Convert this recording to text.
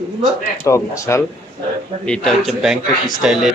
টক ঝাল। এটা হচ্ছে ব্যাংকক স্টাইলের।